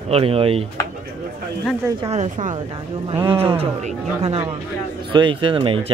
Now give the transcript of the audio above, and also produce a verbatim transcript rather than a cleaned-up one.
二零二一。你看这一家的萨尔达就卖一九九零，你有看到吗？所以真的每一家。